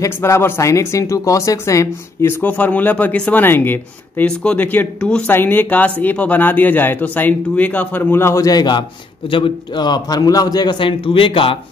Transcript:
X बराबर sine x into cos x है, इसको फार्मूला पर किस बनाएंगे, तो इसको देखिए 2 sin A cos A पर बना दिया जाए तो साइन 2a का फार्मूला हो जाएगा। तो जब फार्मूला हो जाएगा साइन 2a का,